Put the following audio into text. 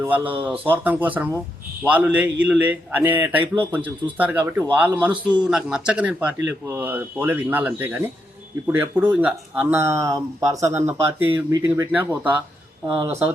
వాళ్ళ స్వార్థం కోసము వాళ్ళులే వీళ్ళులే అనే టైప్లో కొంచెం చూస్తారు కాబట్టి వాళ్ళ మనసు నాకు నచ్చక నేను పార్టీలో పోలేదు ఇన్నాళ్ళు అంతే. కానీ ఇప్పుడు ఎప్పుడు ఇంకా అన్న ప్రసాద్ అన్న పార్టీ మీటింగ్ పెట్టినా పోతా, సౌత్.